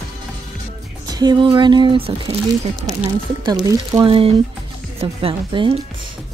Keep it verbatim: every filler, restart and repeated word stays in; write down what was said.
Table runners. Okay, these are quite nice. Look at the leaf one. The velvet.